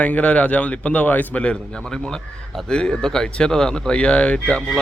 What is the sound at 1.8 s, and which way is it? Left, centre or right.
A man's voice, centre.